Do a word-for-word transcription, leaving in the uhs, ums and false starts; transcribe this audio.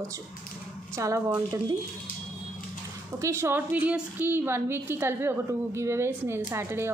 చాలా బాగుంటుంది. Okay, short వీడియోస్కి వన్ వీక్కి కలిపి ఒక టూ గివ్ అవేస్ నేను సాటర్డే.